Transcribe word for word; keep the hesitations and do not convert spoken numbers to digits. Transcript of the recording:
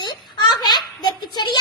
ஆக இதற்கு சரியான.